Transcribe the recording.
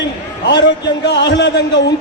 ఆరోగ్యంగా ఆహ్లాదంగా.